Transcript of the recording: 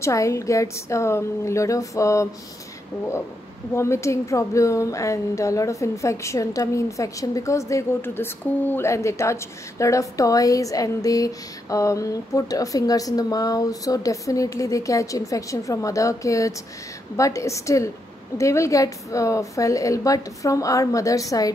Child gets a lot of vomiting problem and a lot of infection, tummy infection, because they go to the school and they touch a lot of toys and they put fingers in the mouth, so definitely they catch infection from other kids. But still they will get fell ill. But from our mother's side.